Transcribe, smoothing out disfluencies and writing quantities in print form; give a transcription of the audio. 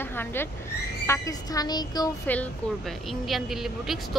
100 পাকিস্তানিকেও fail করবে Indian Delhi boutiques. তো।